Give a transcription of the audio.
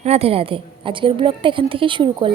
রাধে রাধে। আজকের ব্লগটা এখান থেকেই শুরু করলাম।